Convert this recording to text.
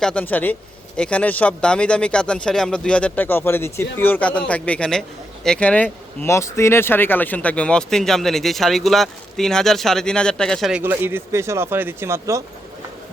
কাতান শাড়ি। এখানে সব দামি দামি কাতান শাড়ি আমরা 2000 টাকা অফারে দিচ্ছি। পিওর কাতান থাকবে এখানে। এখানে মসলিনের শাড়ি কালেকশন থাকবে, মসলিন জামদানি, যে শাড়িগুলা 3000 3500 টাকা শাড়ি, এগুলো ঈদ স্পেশাল অফারে দিচ্ছি মাত্র।